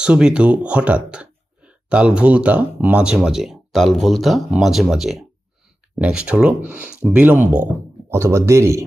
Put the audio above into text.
সুবিতু হঠাৎ, তালভুলতা মাঝে মাঝে, তালভুলতা মাঝে মাঝে। নেক্সট হলো বিলম্ব অথবা দেরি।